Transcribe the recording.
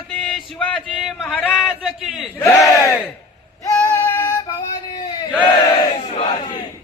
शिवाजी महाराज की जय. जय भवानी. जय शिवाजी.